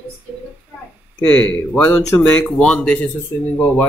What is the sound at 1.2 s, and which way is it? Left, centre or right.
Speech, centre.